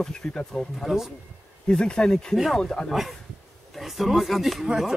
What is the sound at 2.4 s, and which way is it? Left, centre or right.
Speech, centre.